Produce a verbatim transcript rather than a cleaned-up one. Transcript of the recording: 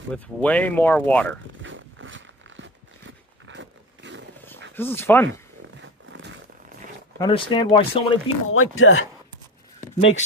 With way more water. This is fun. I understand why so many people like to make